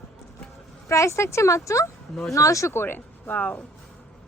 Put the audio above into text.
Price থাকছে মাত্র 900 করে। ওয়াও।